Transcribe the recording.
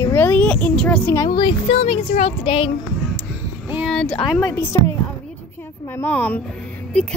Really interesting. I will be filming throughout the day, and I might be starting a YouTube channel for my mom because.